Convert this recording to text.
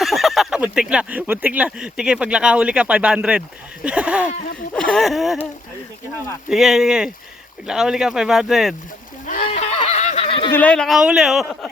Muntik na, muntik na. Sige, pag nakahuli ka, 500. Sige, sige. Pag nakahuli ka, 500. Sila yung nakahuli, oh.